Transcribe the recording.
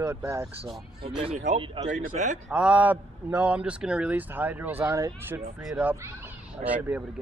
It back, so. You need any help dragging it back? No, I'm just gonna release the hydros on it. Should free it up. I should be able to get.